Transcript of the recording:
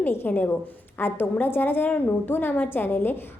মেখে নেব। আর তোমরা যারা যারা নতুন আমার চ্যানেলে,